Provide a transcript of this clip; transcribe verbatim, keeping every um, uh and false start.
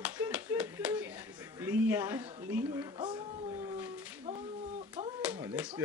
Good, good, good. Leah, Leah. Oh, oh, oh. Oh, that's good.